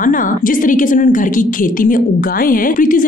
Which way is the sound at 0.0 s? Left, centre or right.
Left.